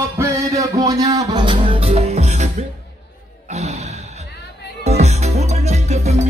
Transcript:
Pays de Gougnaba.